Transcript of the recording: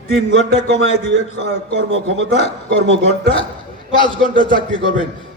3 ঘন্টা কমায় দিবে কর্মক্ষমতা, কর্মঘন্টা 5 ঘন্টা চাকরি করবেন।